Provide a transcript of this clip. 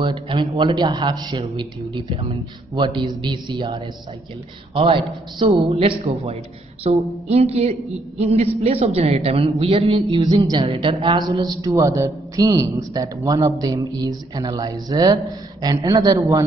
I mean, already I have shared with you, I mean, what is BCRS cycle. Alright, so let's go for it. So in this place of generator, I mean, we are using generator as well as two other things, that one of them is analyzer and another one